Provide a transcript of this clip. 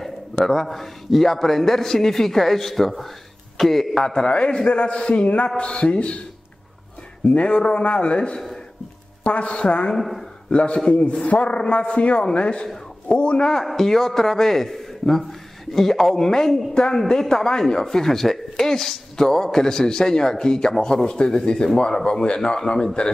¿verdad? Y aprender significa esto, que a través de las sinapsis neuronales pasan las informaciones una y otra vez, ¿no? Y aumentan de tamaño. Fíjense, esto que les enseño aquí, que a lo mejor ustedes dicen, bueno, pues muy bien, no me interesa.